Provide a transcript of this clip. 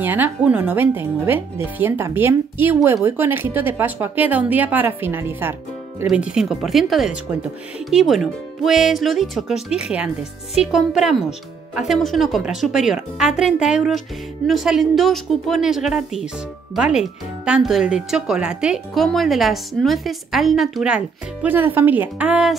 1,99 de 100 también. Y huevo y conejito de Pascua, queda un día para finalizar, el 25% de descuento. Y bueno, pues lo dicho que os dije antes, si compramos, hacemos una compra superior a 30 euros, nos salen dos cupones gratis, ¿vale? Tanto el de chocolate como el de las nueces al natural. Pues nada, familia, hasta